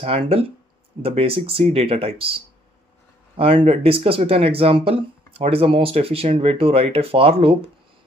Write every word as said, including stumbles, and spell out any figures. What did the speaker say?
Handle the basic C data types. And discuss with an example what is the most efficient way to write a for loop.